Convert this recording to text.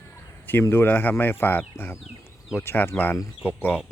ชิมดูแล้วนะครับ ไม่ฝาดนะครับ รสชาติหวานกรอบๆ